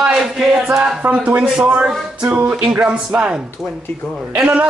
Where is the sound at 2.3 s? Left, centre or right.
Right.